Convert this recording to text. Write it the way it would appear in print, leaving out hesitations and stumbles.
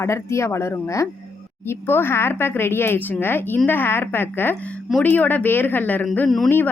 அடர்த்தியாக வளருங்க. இப்போது hair pack ready ஆயிடுச்சுங்க. இந்த ஹேர் பேக்கை முடியோட வேர்கள்லேருந்து நுனி.